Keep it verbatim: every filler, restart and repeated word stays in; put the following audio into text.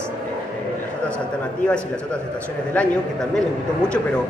Este, las otras alternativas y las otras estaciones del año, que también les gustó mucho, pero.